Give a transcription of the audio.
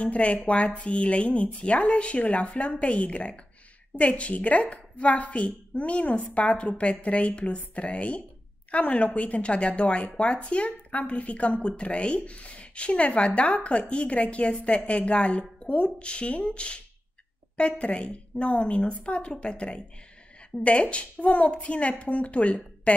Dintre ecuațiile inițiale și îl aflăm pe Y. Deci Y va fi minus 4 pe 3 plus 3, am înlocuit în cea de-a doua ecuație, amplificăm cu 3 și ne va da că Y este egal cu 5 pe 3, 9 minus 4 pe 3. Deci vom obține punctul P.